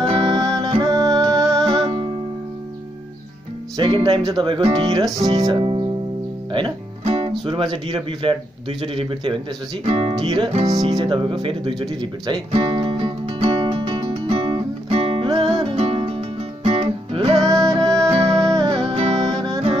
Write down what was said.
Second time चाहिँ तपाईँको D र सी छ हैन। सुरुमा चाहिँ डी र बी फ्ल्याट दुईचोटि रिपिट थियो भने त्यसपछि डी र सी चाहिँ तपाईँको फेरि दुईचोटि रिपिट छ है।